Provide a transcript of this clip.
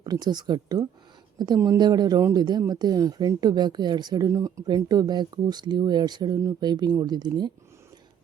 Princess ಕಟ್ಟು. ಮತ್ತು ಮುಂದೆಗಡೆ round ಇದೆ. ಮತ್ತು ಫ್ರಂಟು ಬ್ಯಾಕು ಎರಡು ಸೈಡೂ, front back sleeve ಎರಡು ಸೈಡೂ ಪೈಪಿಂಗ್ ಹೊಡೆದಿದ್ದೀನಿ.